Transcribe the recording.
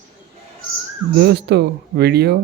દોસ્તો, વિડીયો.